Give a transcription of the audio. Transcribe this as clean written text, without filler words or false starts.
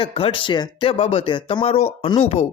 ઘટશે તે બાબતે તમારો અનુભવ.